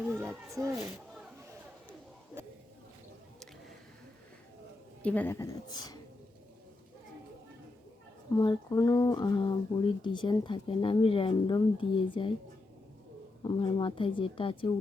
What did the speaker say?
যাচ্ছে, এবার দেখা যাচ্ছে। আমার কোনো বড়ির ডিজাইন থাকে না, আমি র্যান্ডম দিয়ে যাই, আমার মাথায় যেটা আছে।